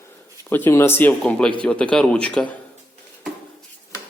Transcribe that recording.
Потім у нас є в комплекті отака ручка.